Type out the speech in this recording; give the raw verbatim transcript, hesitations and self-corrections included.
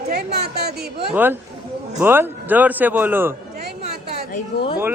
जय माता दी बोल. बोल बोल, जोर से बोलो. जय माता दी. बोल.